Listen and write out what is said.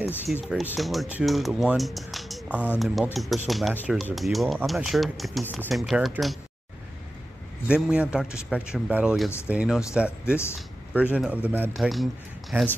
He's very similar to the one on the Multiversal Masters of Evil. I'm not sure if he's the same character. Then we have Dr. Spectrum battle against Thanos, that this version of the Mad Titan has